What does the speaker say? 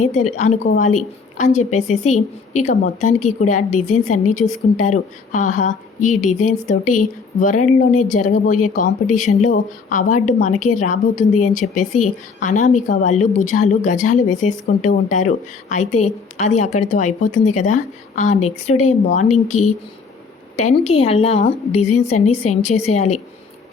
అనుకోవాలి అని చెప్పేసేసి ఇక మొత్తానికి కూడా డిజైన్స్ అన్నీ చూసుకుంటారు. ఆహా, ఈ డిజైన్స్ తోటి వరల్డ్లోనే జరగబోయే కాంపిటీషన్లో అవార్డు మనకే రాబోతుంది అని చెప్పేసి అనామిక వాళ్ళు భుజాలు గజాలు వేసేసుకుంటూ ఉంటారు. అయితే అది అక్కడితో అయిపోతుంది కదా. ఆ నెక్స్ట్ డే మార్నింగ్కి 10కి అలా డిజైన్స్ అన్నీ సెండ్ చేసేయాలి.